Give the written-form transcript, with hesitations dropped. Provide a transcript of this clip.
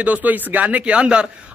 दोस्तों इस गाने के अंदर।